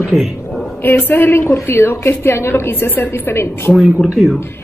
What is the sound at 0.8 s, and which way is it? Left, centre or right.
A woman's voice, left.